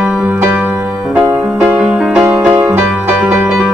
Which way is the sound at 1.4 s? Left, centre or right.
Centre.